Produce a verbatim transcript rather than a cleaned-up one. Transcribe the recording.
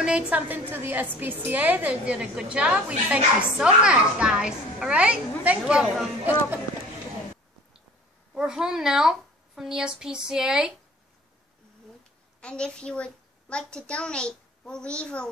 Donate something to the S P C A. They did a good job. We thank you so much, guys. All right? Thank you. We're home now from the S P C A. Mm-hmm. And if you would like to donate, we'll leave a